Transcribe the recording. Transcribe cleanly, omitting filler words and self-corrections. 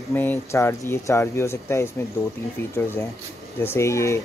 में चार्ज, ये चार्ज भी हो सकता है। इसमें 2-3 फीचर्स हैं, जैसे ये।